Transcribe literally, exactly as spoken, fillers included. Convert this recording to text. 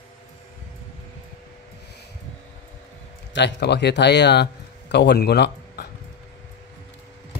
Đây các bác sẽ thấy uh, cấu hình của nó.